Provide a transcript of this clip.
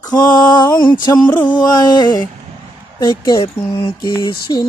ของชำร่วย ไปเก็บกี่ชิ้น